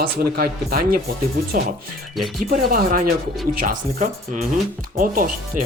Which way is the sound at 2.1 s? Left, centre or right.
Centre.